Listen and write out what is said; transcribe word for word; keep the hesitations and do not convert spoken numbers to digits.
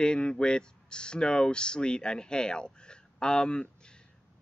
In with snow, sleet, and hail. Um,